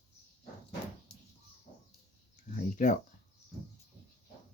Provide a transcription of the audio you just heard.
อีกแล้ว